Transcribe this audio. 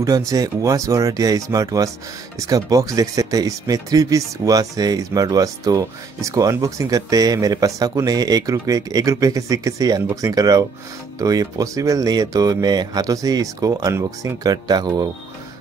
भूटान से watch order दिया है, स्मार्ट वॉच। इसका बॉक्स देख सकते हैं, इसमें 3 पीस वॉच है, स्मार्ट वॉच। तो इसको अनबॉक्सिंग करते हैं। मेरे पास चाकू नहीं है, एक रुपये के सिक्के से ही अनबॉक्सिंग कर रहा हूँ, तो ये पॉसिबल नहीं है, तो मैं हाथों से ही इसको अनबॉक्सिंग करता हूँ।